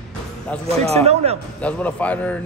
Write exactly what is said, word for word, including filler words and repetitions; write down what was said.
That's what uh, Six and oh now. That's what a fighter.